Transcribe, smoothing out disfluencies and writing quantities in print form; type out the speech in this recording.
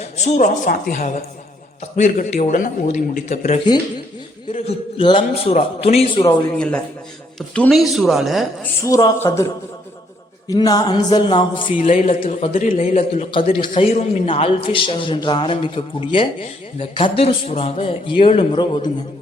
சூரா ஃபாத்திஹாவை தக்பீர் கட்டிய உடனே ஓதி முடித்த பிறகு லம் சூரா, துணை சூரா ஓதுவீங்கல்ல, இப்போ துணை சூறால சூரா கதிர், இன்னா அன்சல் நாஹு ஃபி லைலத்துல் கத்ரி லைலத்துல் கத்ரி கைரும் மின் அல்ஃபி ஷஹர் என்று ஆரம்பிக்கக்கூடிய இந்த கதிர் சூறாவை 7 முறை ஓதுங்க.